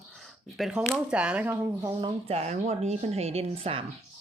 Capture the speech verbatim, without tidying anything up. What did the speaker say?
เป็นของน้องจ๋านะคะของของน้องจ๋างวดนี้เพิ่นให้เด่นสาม